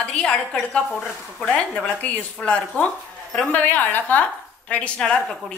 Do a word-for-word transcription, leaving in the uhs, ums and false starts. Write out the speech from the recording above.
மாதிரி அடுக்கடுக்காக போடுறதுக்கு கூட இந்த விளக்கு யூஸ்ஃபுல்லாக இருக்கும். ரொம்பவே அழகாக ட்ரெடிஷ்னலாக இருக்கக்கூடிய.